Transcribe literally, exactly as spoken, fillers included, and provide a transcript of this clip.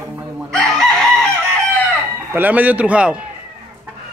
Pelea medio trujado.